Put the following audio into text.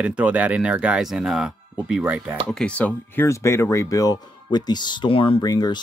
And throw that in there, guys, and we'll be right back. Okay, so here's Beta Ray Bill with the Stormbringer